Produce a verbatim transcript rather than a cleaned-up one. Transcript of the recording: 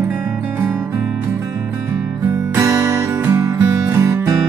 (no speech)